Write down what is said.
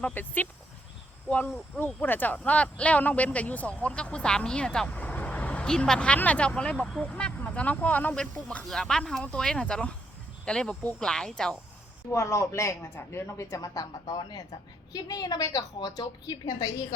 เนาะ เป๋น 10 กว่าลูกปู้นนะเจ้า แล้วน้องเบนก็อยู่สองคนกับคุณสามีนะเจ้า กิ๋นบ่ทันนะเจ้า ก็เลยบ่ปลูกนักนะเจ้าเนาะ เพราะว่าน้องเบนปลูกมะเขือบ้านเฮาตวยนะเจ้าเนาะ ก็เลยบ่ปลูกหลายเจ้า ถั่วรอบแรกนะเจ้า เดี๋ยวน้องเบนจะมาต๋ำบ่าตอนเนี่ยเจ้า คลิปนี้น้องเบนก็ขอจบคลิปเพียงแต่อี้ก่